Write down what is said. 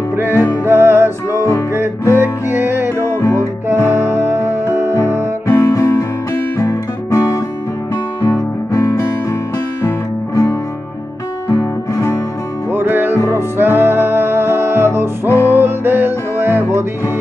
Comprendas lo que te quiero contar. Por el rosado sol del nuevo día.